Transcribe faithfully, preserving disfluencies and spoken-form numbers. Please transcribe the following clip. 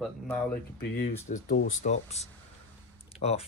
But now they could be used as door stops. After.